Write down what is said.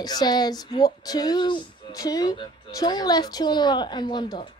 It says what two on the left, two on the right, and one dot.